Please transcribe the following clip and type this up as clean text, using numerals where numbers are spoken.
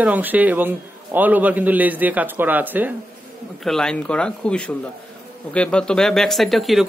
অংশে এবং all over কিন্তু লেস দিয়ে কাজ করা আছে, একটা লাইন করা, খুবই সুন্দর। ওকে, তো ভাইয়া ব্যাক সাইডটা কিরকম?